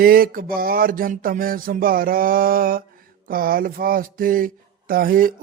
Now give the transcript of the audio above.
एक बार जिन तुम्हें संभारा, काल फास ते ताहि।